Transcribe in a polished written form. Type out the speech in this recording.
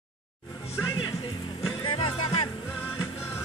Sing it! Oke, Mas, tahan.